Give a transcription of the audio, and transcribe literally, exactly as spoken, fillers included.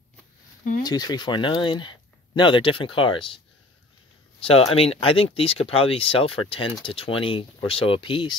Mm-hmm. Two, three, four, nine. No, they're different cars. So, I mean, I think these could probably sell for ten to twenty or so a piece.